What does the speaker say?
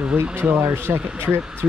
Wait till our second trip through.